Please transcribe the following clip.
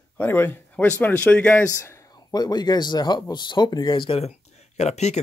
Anyway, I just wanted to show you guys what you guys, I was hoping you guys got a peek at.